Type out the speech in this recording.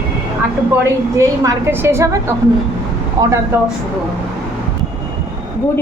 আর একটু পরেই যেই মার্কেট শেষ হবে তখন অর্ডার দেওয়া শুরু হবে। গুড।